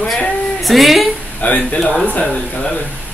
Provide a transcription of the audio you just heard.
¿Sí? Aventé la bolsa del cadáver.